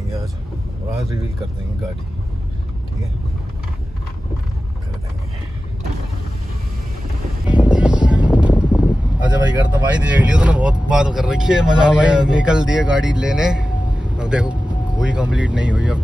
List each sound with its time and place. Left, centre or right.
7.4 s vehicle: centre
9.9 s speech: centre